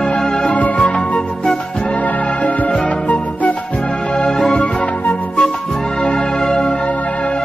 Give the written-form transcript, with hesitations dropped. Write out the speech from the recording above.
(no speech)